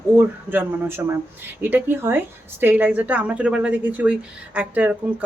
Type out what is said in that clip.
ওর জন্মানোর সময়। এটা কি হয়, স্টেরিলাইজারটা আমরা ছোটোবেলায় দেখেছি ওই একটা এরকম।